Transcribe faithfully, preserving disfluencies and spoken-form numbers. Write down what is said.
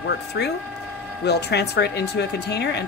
Work through. We'll transfer it into a container and